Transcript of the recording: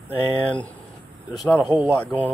And there's not a whole lot going